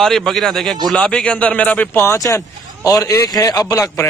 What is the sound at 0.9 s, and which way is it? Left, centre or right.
A man's voice, centre.